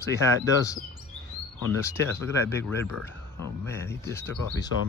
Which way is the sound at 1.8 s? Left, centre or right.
Centre.